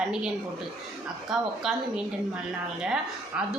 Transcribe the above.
தண்ணி கேன் போட்டு அக்கா உட்காந்து மெயின்டைன் பண்ணாங்க. அது.